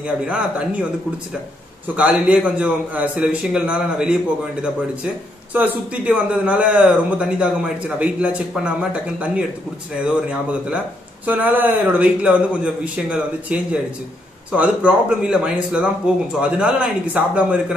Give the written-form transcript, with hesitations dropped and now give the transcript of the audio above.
அப்படின்னா நான் தண்ணி வந்து குடிச்சிட்டேன். ஸோ காலையிலேயே கொஞ்சம் சில விஷயங்கள்னால நான் வெளியே போக வேண்டியதாக போயிடுச்சு. ஸோ அதை சுத்திட்டு வந்ததுனால ரொம்ப தண்ணி தாகமாயிடுச்சு. நான் வெயிட்லாம் செக் பண்ணாம டக்குன்னு தண்ணி எடுத்து குடிச்சிட்டேன் ஏதோ ஒரு ஞாபகத்துல. ஸோ அதனால என்னோட வெயிட்ல வந்து கொஞ்சம் விஷயங்கள் வந்து சேஞ்ச் ஆயிடுச்சு. ஸோ அது ப்ராப்ளம் இல்லை, மைனஸ்ல தான் போகும். ஸோ அதனால நான் இன்னைக்கு சாப்பிடாம இருக்கிறேன்.